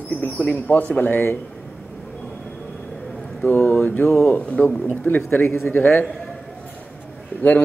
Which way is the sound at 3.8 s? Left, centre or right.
Left.